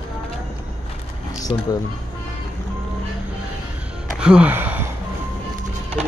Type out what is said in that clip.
Something.